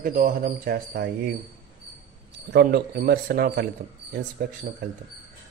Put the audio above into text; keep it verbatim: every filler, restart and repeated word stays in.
దోహదం చేస్తాయి. రెండు, విమర్శనా ఫలితం, ఇన్స్పెక్షన్ ఫలితం.